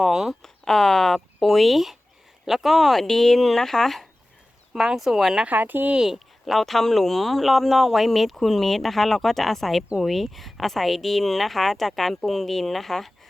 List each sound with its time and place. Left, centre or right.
0.1 s speech: centre
0.4 s speech: centre
4.7 s speech: centre
5.5 s speech: right
6.1 s speech: centre